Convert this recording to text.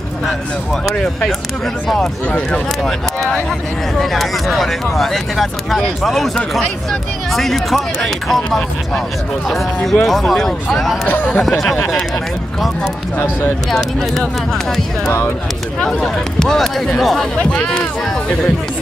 Look, what? On your pastry Look at the mask over the other side. Yeah, he's got it right. They've had some practice. But also, see, you can't multitask. You work for little. You can't multitask. How sad. Yeah, I mean, I love to tell you. Well, I think not.